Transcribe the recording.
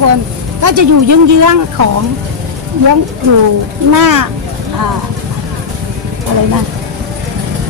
คนก็จะอยู่เยื้องๆของ เยื้องอยู่หน้า อะไรนะ